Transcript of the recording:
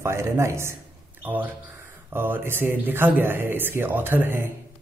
Fire and Ice और इसे लिखा गया है, इसके ऑथर हैं।